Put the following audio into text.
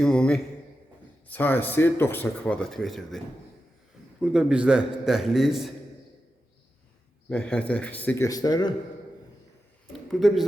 Ümumi sahəsi 90 kvadrat metrdir. Burada bizdə dəhliz, mən hər tərəfi sizə göstərirəm. Burada bizdə